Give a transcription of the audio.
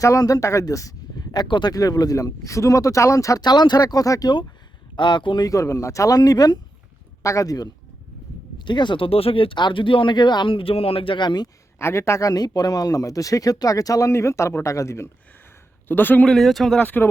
চালান দেন, টাকা দিস. এক কথা ক্লিয়ার বলে দিলাম। শুধুমাত্র চালান ছাড়া এক কথা কেউ কোনোই করবেন না। চালান নিবেন, টাকা দিবেন, ঠিক আছে? তো দর্শক, আর যদি অনেকে, আমি যেমন অনেক জায়গায় আমি আগে টাকা নেই পরে মাল নামাই, তো সেক্ষেত্রে আগে চালান নেবেন, তারপরে টাকা দিবেন। তো দর্শক মণ্ডলী, এই হচ্ছে আমাদের আজকের।